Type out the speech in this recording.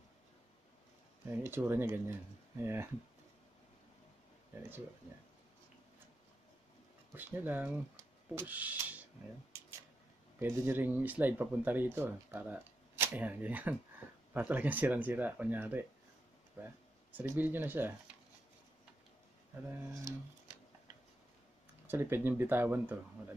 Ayan, itsura niya ganyan. Ayan. Ayan itsura niya. Push nyo lang. Push. Ayan. Pwede nyo ring slide papunta rito para, ayan, ganyan. Para talagang sirang-sira, kunyari. Diba? So, reveal nyo na siya. Para, actually, pwede nyo bitawan to. Wala.